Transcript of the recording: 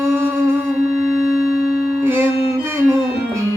എന്തിനു?